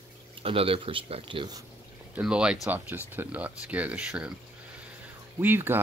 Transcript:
Another perspective. And the light's off just to not scare the shrimp. We've got